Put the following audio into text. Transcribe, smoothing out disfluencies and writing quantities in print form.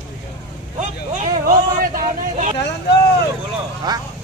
Jalan tuh. Hah?